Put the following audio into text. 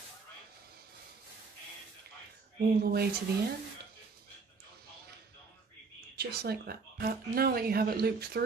All the way to the end, just like that. Now that you have it looped through,